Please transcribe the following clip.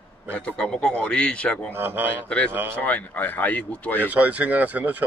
Donde tocamos con Orisha, con Calle 13, toda esa vaina. Ahí, justo ahí. Eso ahí siguen haciendo show.